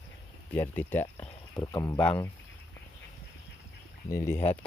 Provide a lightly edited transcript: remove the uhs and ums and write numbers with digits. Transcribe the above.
biar tidak berkembang. Ini lihat.